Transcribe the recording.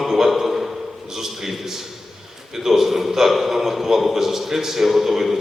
Би варто зустрітися. Підозрюємо. Так, нам вартувало би зустрітися, я готовий до.